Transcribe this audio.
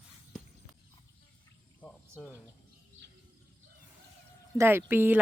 ตอบเซย ได้ปี